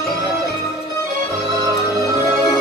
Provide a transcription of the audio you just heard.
(no speech)